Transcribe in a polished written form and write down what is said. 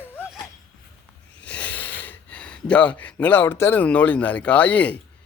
നിങ്ങൾ അവിടെ തന്നെ നിന്നോളി. എന്നാലും കായേ.